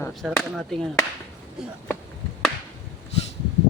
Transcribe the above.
Sarap ang ating ano.